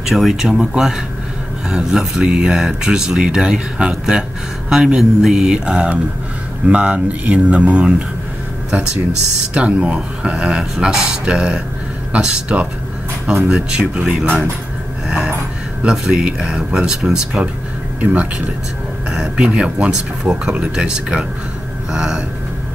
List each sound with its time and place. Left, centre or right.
0.1 s speech: centre
9.5 s speech: centre
18.1 s speech: right; by 22.2 s centre